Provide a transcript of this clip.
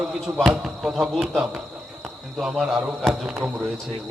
কিছু বাদ কথা বলতাম, কিন্তু আমার আরো কার্যক্রম রয়েছে।